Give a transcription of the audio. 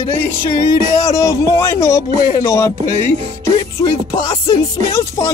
Shoot out of my knob when I pee. Drips with pus and smells funky.